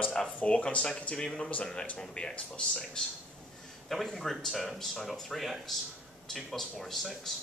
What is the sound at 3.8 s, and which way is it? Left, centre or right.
A man's voice, centre.